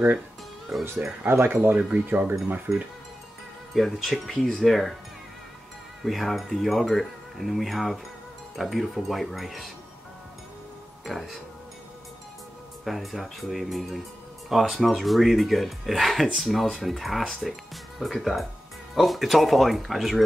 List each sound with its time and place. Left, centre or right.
1.2 s speech: right
1.8 s speech: right
2.7 s speech: centre
6.0 s speech: centre
11.1 s speech: centre
12.8 s speech: centre